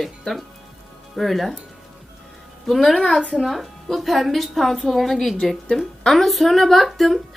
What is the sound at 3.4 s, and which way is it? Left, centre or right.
A woman's voice, centre.